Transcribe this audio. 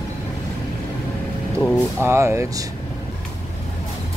तो आज।